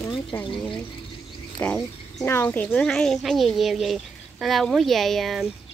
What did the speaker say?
Quá trời nhiều. Kệ, non thì cứ hái hái nhiều nhiều gì, lâu lâu mới về.